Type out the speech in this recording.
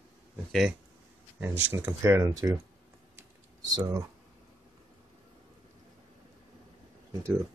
Okay, and I'm just going to compare them two. So, do a